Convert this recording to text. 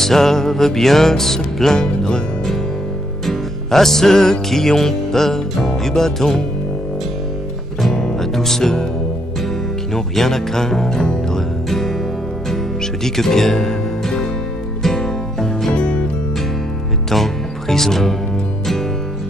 Savent bien se plaindre, à ceux qui ont peur du bâton, à tous ceux qui n'ont rien à craindre, je dis que Pierre est en prison.